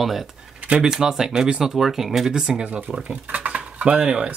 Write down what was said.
On it. Maybe it's nothing, maybe it's not working, maybe this thing is not working. But anyways.